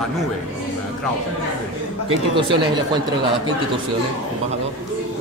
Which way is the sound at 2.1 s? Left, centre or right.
Centre.